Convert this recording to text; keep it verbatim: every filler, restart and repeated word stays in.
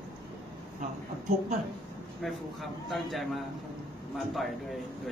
เนาะฟุกป่ะ ไม่ฟุกครับตั้งใจมามาต่อยโดยโดย